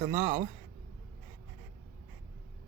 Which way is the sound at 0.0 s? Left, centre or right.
Centre.